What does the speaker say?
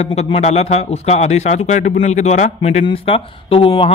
मुकदमा डाला था उसका आदेश आ चुका है ट्रिब्यूनल के द्वारा मेंटेनेंस का, तो वो वहां।